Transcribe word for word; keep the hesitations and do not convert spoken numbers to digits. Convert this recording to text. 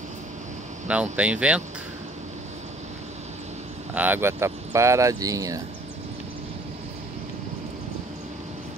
Não tem vento. A água tá paradinha.